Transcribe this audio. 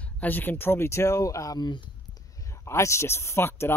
As you can probably tell, I just fucked it up.